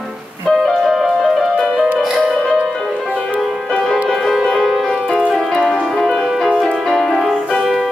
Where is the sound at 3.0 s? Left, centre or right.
Left.